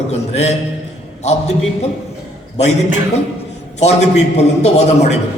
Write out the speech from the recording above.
ಅಂದರೆ of the people, by the people, for the people ಅಂತ ವಾದ ಮಾಡಬೇಕು.